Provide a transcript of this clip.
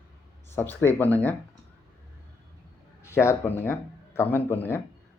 Subscribe பண்ணுங்கள், share பண்ணுங்கள், comment பண்ணுங்கள்.